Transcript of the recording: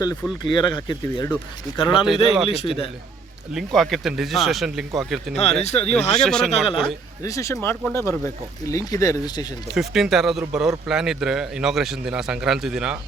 ಅಲ್ಲಿ full clear ಆಗಿ ಹಾಕಿರ್ತೀವಿ ಎರಡು. ಈ ಕನ್ನಡನೂ ಇದೆ, ಇಂಗ್ಲೀಷು ಇದೆ. ಲಿಂಕು ಹಾಕಿರ್ತೀನಿ, ರಿಜಿಸ್ಟ್ರೇಷನ್ ಲಿಂಕು ಹಾಕಿರ್ತೀನಿ. ರಿಜಿಸ್ಟರ್ ನೀವು ಹಾಗೆ ಬರೋಕ್ಕಾಗಲ್ಲ, ರಿಜಿಸ್ಟ್ರೇಷನ್ ಮಾಡ್ಕೊಂಡೇ ಬರಬೇಕು. ಲಿಂಕ್ ಇದೆ ರಿಜಿಸ್ಟ್ರೇಷನ್. 15th ಯಾರಾದರೂ ಬರೋರು ಪ್ಲ್ಯಾನ್ ಇದ್ದರೆ, ಇನಾಗ್ರೇಷನ್ ದಿನ, ಸಂಕ್ರಾಂತಿ ದಿನ.